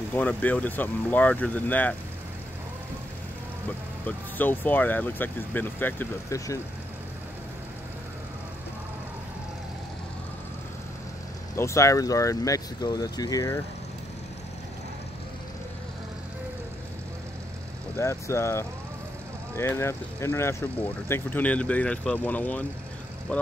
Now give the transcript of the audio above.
Going to build it something larger than that. But so far, that looks like it's been effective, efficient. Those sirens are in Mexico that you hear. Well, that's the international border. Thanks for tuning in to Billionaires Club 101. But